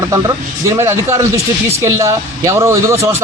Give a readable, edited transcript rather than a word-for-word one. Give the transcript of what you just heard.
దీని మీద అధికారుల దృష్టి తీసుకెళ్ళా ఎవరో ఇదిగో చూస్తా.